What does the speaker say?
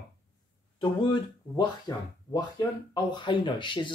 The word wahyan, awhayna,